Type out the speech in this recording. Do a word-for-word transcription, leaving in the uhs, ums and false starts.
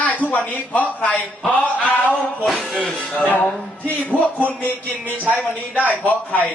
ทุกวันนี้เพราะใคร เพราะเขา คนอื่น ที่พวกคุณมีกินมีใช้วันนี้ได้เพราะใคร